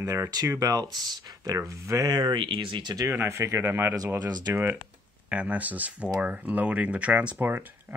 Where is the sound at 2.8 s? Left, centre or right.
Right.